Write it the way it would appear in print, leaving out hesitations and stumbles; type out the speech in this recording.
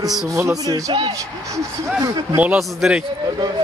Su molası yok. Molasız direkt.